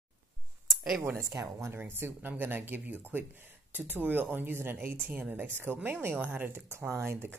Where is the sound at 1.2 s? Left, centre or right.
Right.